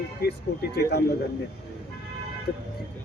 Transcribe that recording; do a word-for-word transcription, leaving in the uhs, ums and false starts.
तीस कोटीचे कामं झाले. तर.